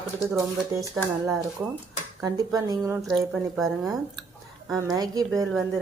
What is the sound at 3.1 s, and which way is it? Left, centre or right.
Speech, centre.